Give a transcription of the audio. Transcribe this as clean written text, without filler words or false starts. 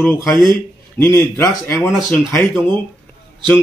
Khaiwi nini drugs awareness chwng khai tongo. Chwng.